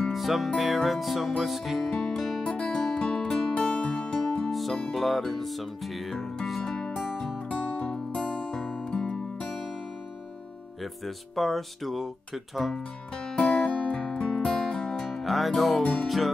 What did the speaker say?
Some beer and some whiskey, some blood and some tears. If this bar stool could talk, I know just.